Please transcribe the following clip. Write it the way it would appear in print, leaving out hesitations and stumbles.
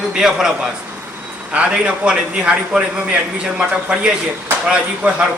બે ફળા પાસ. આ જઈને કોલેજની સારી કોલેજમાં મેં એડમિશન માટે ફરીએ છીએ, પણ હજી કોઈ.